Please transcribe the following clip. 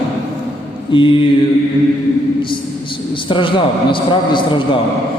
І страждав, насправді страждав.